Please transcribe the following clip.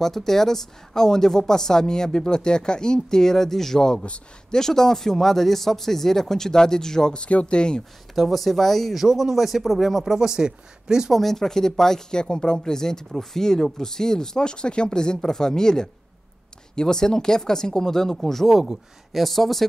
4 teras, aonde eu vou passar a minha biblioteca inteira de jogos. Deixa eu dar uma filmada ali só para vocês verem a quantidade de jogos que eu tenho. Então você vai, jogo não vai ser problema para você, principalmente para aquele pai que quer comprar um presente para o filho ou para os filhos. Lógico que isso aqui é um presente para a família, e você não quer ficar se incomodando com o jogo, é só você